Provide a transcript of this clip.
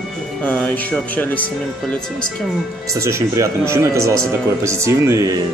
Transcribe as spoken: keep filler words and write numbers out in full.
А, еще общались с самим полицейским. Кстати, очень приятный мужчина оказался, такой позитивный.